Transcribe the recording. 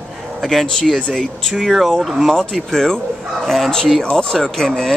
Again, she is a 2-year-old Maltipoo, and she also came in